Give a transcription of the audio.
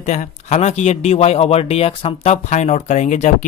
हैं। हालांकि ये dy over dx हम तब फाइंड आउट करेंगे जबकि।